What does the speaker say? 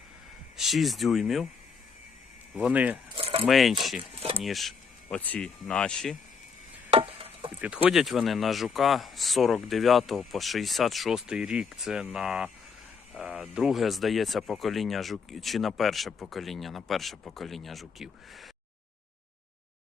6 дюймів. Вони менші, ніж оці наші. І підходять вони на жука з 49 по 66 рік. Це на друге, здається, покоління жуків, чи на перше покоління жуків.